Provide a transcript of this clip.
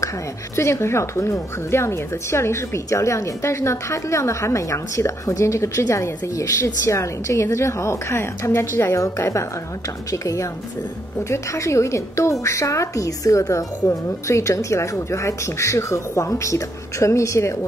看哎。最近很少涂那种很亮的颜色，720是比较亮点，但是呢，它亮的还蛮洋气的。我今天这个指甲的颜色也是720，这个颜色真的好好看呀。他们家指甲油改版了，然后长这个样子。我觉得它是有一点豆沙底色的红，所以整体来说，我觉得还挺适合黄皮的。唇蜜系列，我。